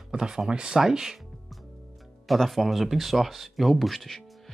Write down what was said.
Plataformas SaaS, plataformas open source e robustas.